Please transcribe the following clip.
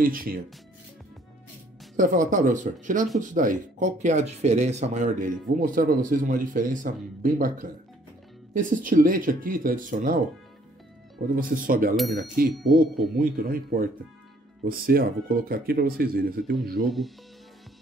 Bonitinho. Você vai falar, tá, professor, tirando tudo isso daí, qual que é a diferença maior dele? Vou mostrar para vocês uma diferença bem bacana. Esse estilete aqui, tradicional, quando você sobe a lâmina aqui, pouco ou muito, não importa. Você, ó, vou colocar aqui para vocês verem, você tem um jogo.